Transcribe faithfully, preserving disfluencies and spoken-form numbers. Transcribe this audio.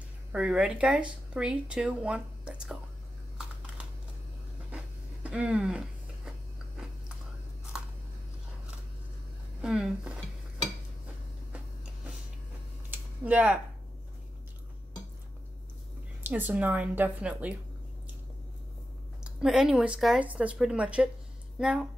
Are you ready, guys? Three, two, one, let's go. Mmm. Mmm. That is a nine, definitely. But anyways, guys, that's pretty much it. Now,